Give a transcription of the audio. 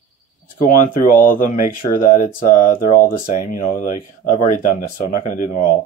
Let's go on through all of them, make sure that it's they're all the same. You know, like I've already done this, so I'm not going to do them all.